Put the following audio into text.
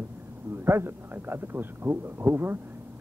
President, I think it was Hoover.